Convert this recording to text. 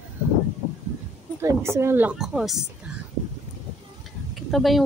Okay, ibig sabihin La Costa. Kita ba yung